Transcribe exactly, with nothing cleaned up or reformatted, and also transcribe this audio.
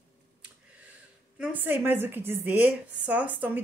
Não sei mais o que dizer, só estou me